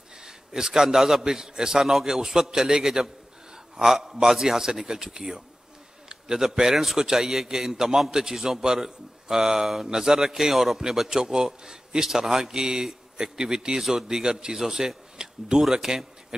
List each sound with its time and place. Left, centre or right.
0.2 s a sound: right
0.8 s speech: centre
1.3 s speech: centre
6.0 s a sound: right
6.7 s a man's voice: centre
10.8 s a man's voice: centre
14.2 s speech: right
14.5 s speech: centre